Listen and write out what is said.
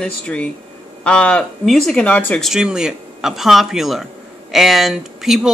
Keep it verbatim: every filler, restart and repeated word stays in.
Industry, uh, music and arts are extremely uh, popular, and people.